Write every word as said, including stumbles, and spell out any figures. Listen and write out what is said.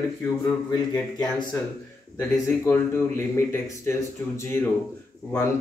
Cube root will get cancelled, that is equal to limit x tends to zero one.